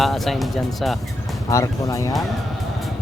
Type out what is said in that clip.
Assign dyan sa arko na yan.